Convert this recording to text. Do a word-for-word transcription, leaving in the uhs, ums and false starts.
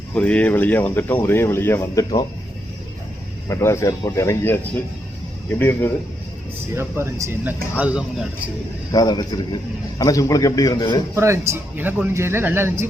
ஒரே வழியாக வந்துட்டோம், ஒரே வழியாக வந்துட்டோம். மெட்ராஸ் ஏர்போர்ட் இறங்கியாச்சு. எப்படி இருந்தது? சிறப்பாக இருந்துச்சு. என்ன காது தான் கொஞ்சம் அடைச்சிது. காது அடைச்சிருக்கு. அண்ணாச்சி, உங்களுக்கு எப்படி இருந்தது? சூப்பராக இருந்துச்சு. எனக்கு ஒன்றும் செய்யல, நல்லா இருந்துச்சு.